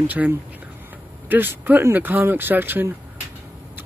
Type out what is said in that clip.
Just put in the comment section.